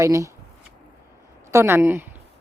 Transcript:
นี่ ต้นนั้น